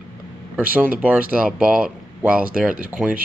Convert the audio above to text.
Are some of the bars that I bought while I was there at the coin